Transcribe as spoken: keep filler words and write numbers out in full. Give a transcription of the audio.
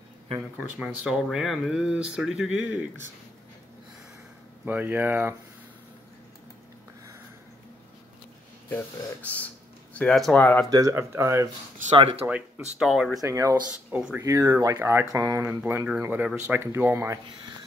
And of course my installed RAM is thirty-two gigs. But yeah, F X. See, that's why I've, I've, I've decided to like install everything else over here, like iClone and Blender and whatever, so I can do all my